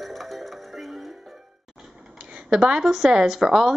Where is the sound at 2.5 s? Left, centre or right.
Centre.